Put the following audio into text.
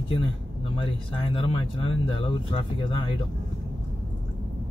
இந்த மாதிரி சாயந்தரம் ஆயிடுச்சுனாலும் இந்த அளவு டிராஃபிக்காக தான் ஆகிடும்.